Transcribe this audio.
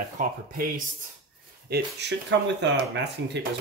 Copper paste. It should come with a masking tape as